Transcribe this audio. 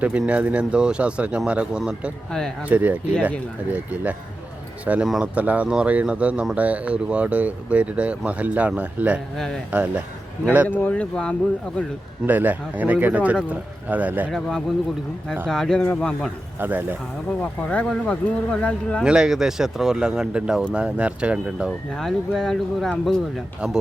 പിന്നെ അതിനെന്തോ ശാസ്ത്രജ്ഞന്മാരൊക്കെ വന്നിട്ട് ശരിയാക്കി അല്ലേ? ശരിയാക്കി അല്ലേ? ശാലം മണത്തല എന്ന് പറയുന്നത് നമ്മുടെ ഒരുപാട് പേരുടെ മഹല്ലാണ് അല്ലേ? അതല്ലേ? നിങ്ങളെ മുകളിൽ പാമ്പ് ഒക്കെ ഉണ്ട്. ഉണ്ട് അല്ലേ? അങ്ങനെയൊക്കെയാണ് ചരിത്രം. അതെ അല്ലേ? അവിടെ പാമ്പ് ഒന്ന് കൊടുക്കും. താടിയൊക്കെ പാമ്പാണ്. അതെ അല്ലേ? അതൊക്കെ കുറേ കൊല്ലം, 100 കൊല്ലമായിട്ടുള്ള. നിങ്ങൾ ഏകദേശം എത്ര കൊല്ലം കണ്ടിട്ടുണ്ടാവും നേർച്ച കണ്ടിട്ടുണ്ടാവും? ഞാനിപ്പോൾ ഏതാണ്ട് ഇപ്പോൾ ഒരു 50 കൊല്ലം. 50.